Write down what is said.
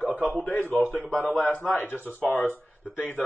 A couple days ago, I was thinking about it last night, just as far as the things that